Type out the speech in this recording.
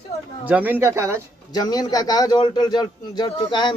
जमीन का कागज? जमीन का कागज ऑल टोल जल चुका है।